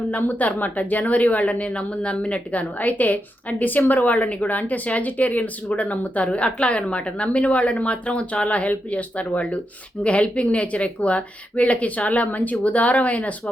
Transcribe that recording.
నమ్ముతారన్నమాట. జనవరి వాళ్ళని నమ్మినట్టుగాను. అయితే డిసెంబర్ వాళ్ళని కూడా, అంటే సాజిటేరియన్స్ని కూడా నమ్ముతారు. అట్లాగనమాట. నమ్మిన వాళ్ళని మాత్రం చాలా హెల్ప్ చేస్తారు వాళ్ళు. ఇంకా హెల్పింగ్ నేచర్ ఎక్కువ. వీళ్ళకి చాలా మంచి ఉదారమైన